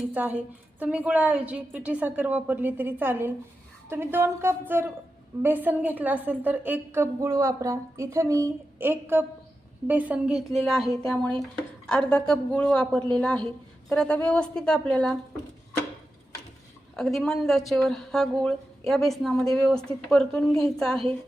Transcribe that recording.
घ्यायचा आहे. तुम्ही गुळाऐवजी पिठी साखर वापरली तरी चालेल. तुम्ही 2 कप जर बेसन घेतलं असेल तर 1 कप गूळ वापरा. इथं मी 1 कप बेसन घेतलेलं आहे, त्यामुळे अर्धा कप गूळ वापरलेला आहे. तर आता व्यवस्थित आपल्याला अगदी मंद आचेवर हा गूळ या बेसनामध्ये व्यवस्थित परतून घ्यायचा आहे.